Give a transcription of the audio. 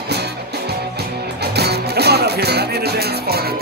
Come on up here. I need a dance partner.